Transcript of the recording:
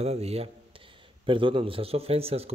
Cada día. Perdona nuestras ofensas.